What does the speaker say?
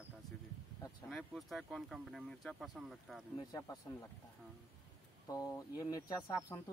सीधे। अच्छा, नहीं पूछता है कौन कंपनी, मिर्चा पसंद लगता है आदमी। मिर्चा पसंद लगता है। हाँ। तो ये मिर्चा से आप संतुष्ट?